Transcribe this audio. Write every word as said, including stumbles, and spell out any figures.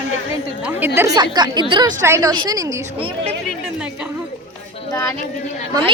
ఇద్దరు సక్క, ఇద్దరు స్ట్రైట్ వస్తే నేను తీసుకుంటా. మమ్మీ.